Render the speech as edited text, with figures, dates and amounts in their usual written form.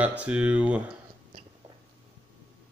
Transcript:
Got to.